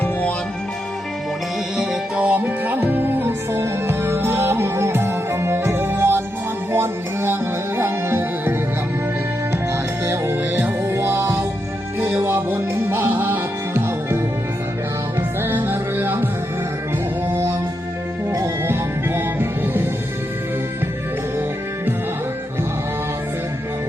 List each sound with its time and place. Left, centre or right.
0.0 s music: left
1.7 s music: centre; by 8.5 s right
10.1 s music: right
15.4 s music: right
18.7 s music: right